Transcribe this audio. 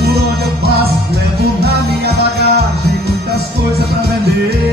Por onde eu passo, levo na minha bagagem muitas coisas pra vender.